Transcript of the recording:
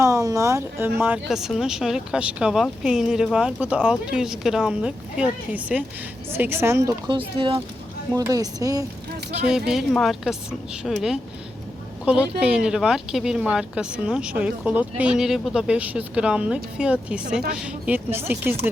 Anlar markasının şöyle kaşkaval peyniri var. Bu da 600 gramlık, fiyatı ise 89 lira. Burada ise K1 markasının şöyle kolot peyniri var. K1 markasının şöyle kolot peyniri, bu da 500 gramlık, fiyatı ise 78 lira.